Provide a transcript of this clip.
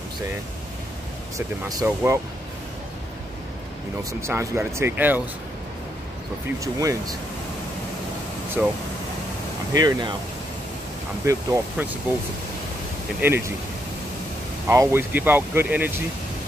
I'm saying? I said to myself, well, you know, sometimes you got to take L's for future wins. So I'm here now. I'm built off principles and energy. I always give out good energy.